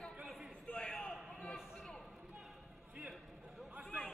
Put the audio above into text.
Yes.